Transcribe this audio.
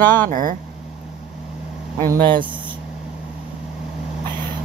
On her unless.